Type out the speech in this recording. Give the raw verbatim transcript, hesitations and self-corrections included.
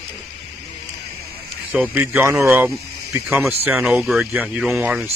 So be gone or I'll become a sand ogre again. You don't want to.